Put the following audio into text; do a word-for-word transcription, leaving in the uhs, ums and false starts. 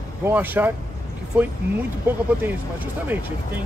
Vão achar que foi muito pouca potência, mas justamente ele tem.